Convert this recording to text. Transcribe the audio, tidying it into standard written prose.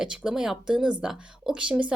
Açıklama yaptığınızda o kişi mesela